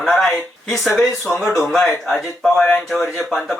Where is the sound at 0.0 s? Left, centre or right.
Centre.